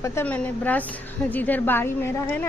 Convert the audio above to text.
पता मैंने ब्रश जिधर बारी मेरा है ना।